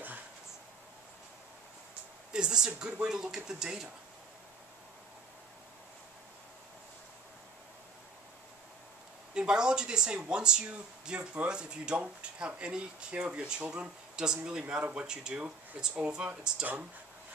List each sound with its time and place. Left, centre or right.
2.3 s a woman's voice: centre
9.3 s speech: centre